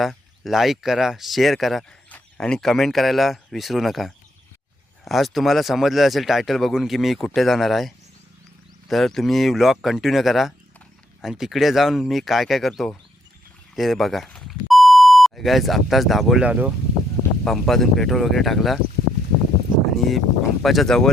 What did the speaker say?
Like करा, share करा आणि कमेंट करायला विसरू नका. आज तुम्हाला समजलं असेल टायटल बघून की मी कुठे जाणार आहे, तर तुम्ही व्लॉग कंटिन्यू करा आणि तिकडे जाऊन मी काय काय करतो ते बघा. गायज, आत्ताच दाभोळला आलो, पंपातून पेट्रोल वगैरे टाकला आणि पंपाच्या जवळ.